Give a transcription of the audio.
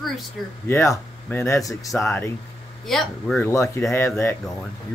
Rooster. Yeah, man, that's exciting. Yep. We're lucky to have that going. You